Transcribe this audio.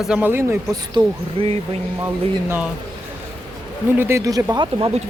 За малиною по 100 гривень малина. Ну, людей дуже багато, мабуть.